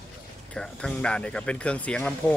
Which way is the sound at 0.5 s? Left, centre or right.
Centre.